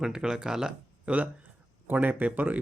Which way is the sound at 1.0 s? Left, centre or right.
Right.